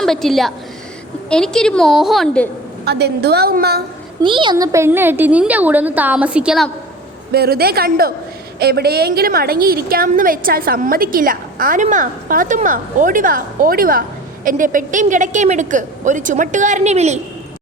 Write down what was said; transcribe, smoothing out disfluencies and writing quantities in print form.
പറ്റില്ല. എനിക്കൊരു മോഹമുണ്ട്. അതെന്തുവാ ഉമ്മ? നീ ഒന്ന് പെണ്ണ് കെട്ടി നിന്റെ കൂടെ ഒന്ന് താമസിക്കണം. വെറുതെ കണ്ടോ, എവിടെയെങ്കിലും അടങ്ങിയിരിക്കാമെന്ന് വെച്ചാൽ സമ്മതിക്കില്ല. ആനുമ്മ, പാത്തുമ്മ, ഓടിവാ ഓടിവാ, എന്റെ പെട്ടിയും കിടക്കയും എടുക്ക്, ഒരു ചുമട്ടുകാരനെ വിളി.